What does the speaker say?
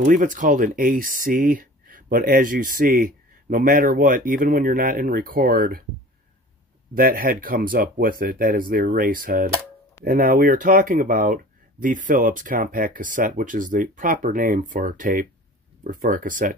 Believe it's called an AC, but as you see, no matter what, even when you're not in record, that head comes up with it. That is the erase head. And now we are talking about the Philips Compact Cassette, which is the proper name for tape, or for a cassette.